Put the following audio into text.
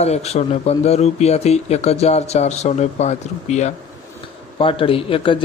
115 રૂપિયાથી 1405 રૂપિયા. પાટડી.